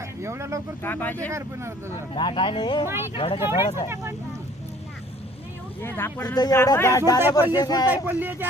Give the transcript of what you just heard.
एवढ्या लवकर तोडून होते का रे पण अर्धा? दाट आहे नाही, घडच घडच आहे. इथं एवढ्या दाट डाल्यावर शेंगा आहे. पडली.